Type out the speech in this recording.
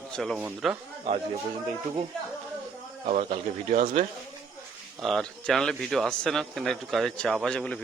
চলো বন্ধুরা, আজকে পর্যন্ত এইটুকু। আবার কালকে ভিডিও আসবে। আর চ্যানেলে ভিডিও আসছে না কেন, একটু কাজের চাপ আছে বলে।